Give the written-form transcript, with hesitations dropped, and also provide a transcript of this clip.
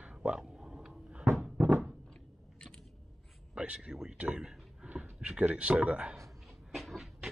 Well, basically what you do is you get it so that